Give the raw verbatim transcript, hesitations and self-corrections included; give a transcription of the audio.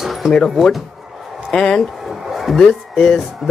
Made of wood, and this is the